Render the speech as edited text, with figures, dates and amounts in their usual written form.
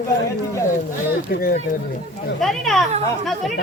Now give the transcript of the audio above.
சரிடா, நான் சொல்லிட்டு.